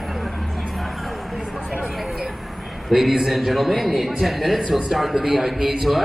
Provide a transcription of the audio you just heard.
Ladies and gentlemen, in 10 minutes we'll start the VIP tour.